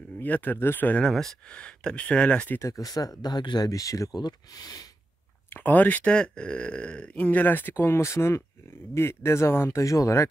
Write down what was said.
Yatırdığı söylenemez. Tabii üstüne lastiği takılsa daha güzel bir işçilik olur. Ağır işte ince lastik olmasının bir dezavantajı olarak.